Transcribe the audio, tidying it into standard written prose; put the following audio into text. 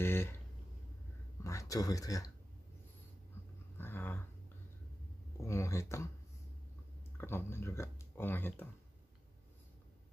Maco gitu ya. Nah, ungu hitam, knobnya juga ungu hitam.